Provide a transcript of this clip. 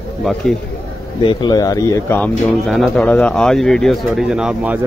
बाकी देख लो यार ये काम जो है ना थोड़ा सा आज वीडियो सॉरी जनाब।